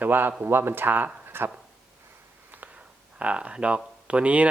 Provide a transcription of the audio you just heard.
แต่ว่าผมว่ามันช้าครับ ดอกตัวนี้